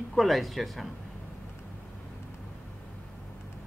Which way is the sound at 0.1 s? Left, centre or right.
Centre.